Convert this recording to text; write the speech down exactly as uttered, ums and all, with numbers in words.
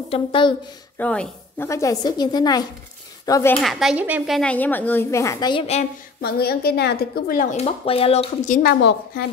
một trăm tư mươi. Rồi, nó có chày xước như thế này. Rồi về hạ tay giúp em cây này nha mọi người, về hạ tay giúp em. Mọi người ưng cây nào thì cứ vui lòng inbox qua Zalo không chín ba một hai.